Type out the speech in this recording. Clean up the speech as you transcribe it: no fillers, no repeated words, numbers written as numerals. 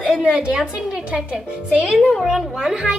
In the Dancing Detective, saving the world one high